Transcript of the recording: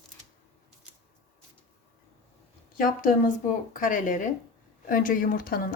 Yaptığımız bu kareleri önce yumurtanın